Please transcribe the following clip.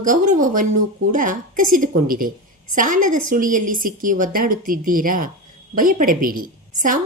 ಗೌರವವನ್ನು ಕೂಡ ಕಸಿದುಕೊಂಡಿದೆ. ಸಾಲದ ಸುಳಿಯಲ್ಲಿ ಸಿಕ್ಕಿ ಒದ್ದಾಡುತ್ತಿದ್ದೀರಾ? ಭಯಪಡಬೇಡಿ.